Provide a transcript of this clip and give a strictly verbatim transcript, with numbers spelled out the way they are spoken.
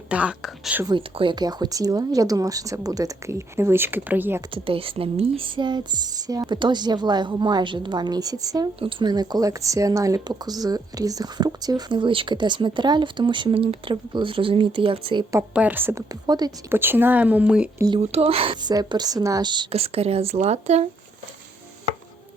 Так швидко, як я хотіла. Я думала, що це буде такий невеличкий проєкт десь на місяць. В ітозі я вела його майже два місяці. Тут в мене колекція наліпок з різних фруктів, невеличкий тест матеріалів, тому що мені треба було зрозуміти, як цей папер себе поводить. Починаємо ми люто. Це персонаж Казкаря Злата.